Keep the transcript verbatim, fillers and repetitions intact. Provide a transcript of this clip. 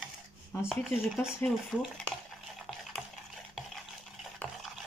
Ensuite, je passerai au four.